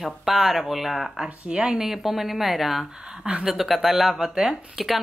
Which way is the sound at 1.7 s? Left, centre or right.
Centre.